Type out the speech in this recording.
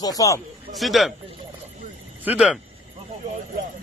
For farm. See them. See them.